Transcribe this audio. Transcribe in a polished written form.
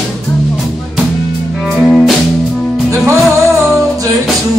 The whole day.